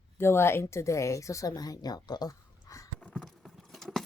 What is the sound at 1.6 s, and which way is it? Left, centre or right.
Speech, left.